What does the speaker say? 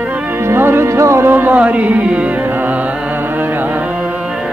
ঝড় ঝড় বারি ধারা।